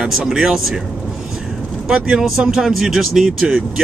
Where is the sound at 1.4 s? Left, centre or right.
Centre.